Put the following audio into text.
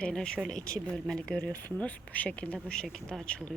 Şöyle iki bölmeli görüyorsunuz. Bu şekilde bu şekilde açılıyor.